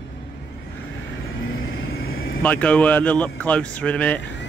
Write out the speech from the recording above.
Might go a little up closer in a minute.